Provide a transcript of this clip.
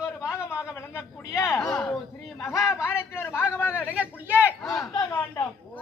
ஒரு பாகமாக விளங்கக்கூடிய ஸ்ரீ மகாபாரதத்தில் ஒரு பாகமாக விளங்கக்கூடிய யுத்தகாண்டம்.